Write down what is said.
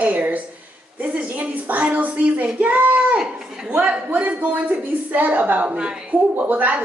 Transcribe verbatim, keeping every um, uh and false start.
Airs. This is Yandy's final season. Yay! What what is going to be said about me? Right. Who what was I?